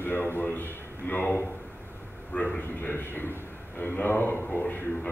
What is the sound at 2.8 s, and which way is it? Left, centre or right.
A man's voice, left.